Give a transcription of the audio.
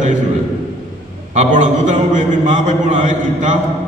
Chupe. Ha aporandútaramo peẽme mávapa iporãve ita.